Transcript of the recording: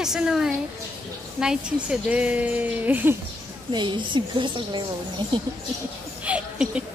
नायथिंसोदो नै गोसोलायबावो नै।